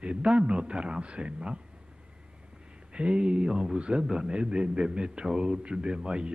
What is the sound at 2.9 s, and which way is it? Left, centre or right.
A man's voice, right.